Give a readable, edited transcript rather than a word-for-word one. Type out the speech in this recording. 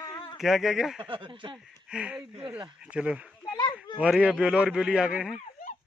क्या क्या क्या, चलो। और ये बेलो और बेली आ गए हैं।